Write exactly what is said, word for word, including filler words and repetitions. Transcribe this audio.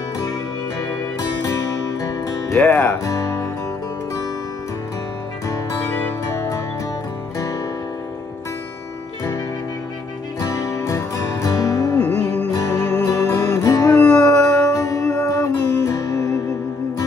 Yeah.